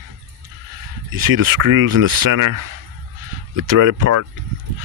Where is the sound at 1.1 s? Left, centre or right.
Right.